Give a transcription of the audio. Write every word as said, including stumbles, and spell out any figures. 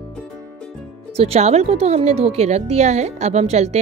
सो चावल को तो हमने धो के रख दिया है। अब हम चलते